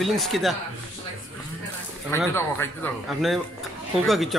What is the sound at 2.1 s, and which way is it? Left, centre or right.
A man's voice, centre.